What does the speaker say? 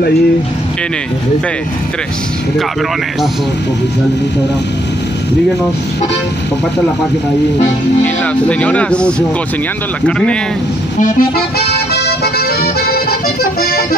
Allí NP3, cabrones. Oficial en Instagram. Síguenos, compartan la página ahí. Y las señoras cocinando la carne.